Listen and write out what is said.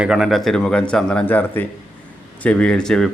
കണ്ണന്റെ തിരുമുഖം ചന്ദനം ചാർത്തി ചെവിയിൽ ചെവി.